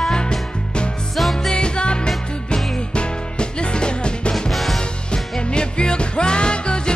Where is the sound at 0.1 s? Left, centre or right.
Left.